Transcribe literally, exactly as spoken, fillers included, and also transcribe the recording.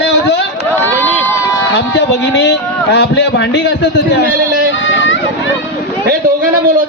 वाजवा. आमच्या भगिनी आपल्या भांडी घासत होत्या, मिळालेलं आहे. हे दोघांना बोलवते.